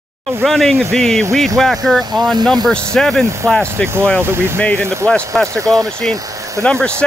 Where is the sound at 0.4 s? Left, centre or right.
Centre.